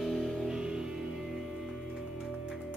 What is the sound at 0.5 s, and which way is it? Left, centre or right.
Music, centre.